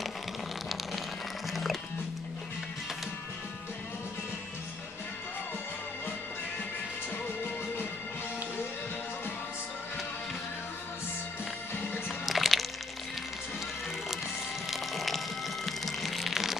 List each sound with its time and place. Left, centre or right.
1.5 s music: centre
11.7 s music: left
12.3 s music: centre
14.7 s music: centre